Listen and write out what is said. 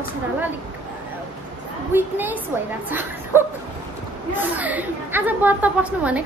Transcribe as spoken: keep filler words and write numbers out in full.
बसेर होला अलिक विकनेस भइरहेको छ। आज व्रत बस्नु भनेको।